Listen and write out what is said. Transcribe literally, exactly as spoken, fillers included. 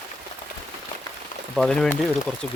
അപ്പോൾ അതിനുവേണ്ടി ഒരു കുറച്ച്.